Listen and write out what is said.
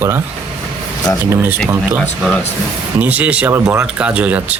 করা, একদম নিচ পর্যন্ত। কাজ করা আছে। নিচে এসে আবার ভরাট কাজ হয়ে যাচ্ছে।